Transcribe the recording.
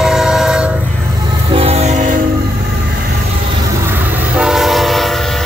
(no speech)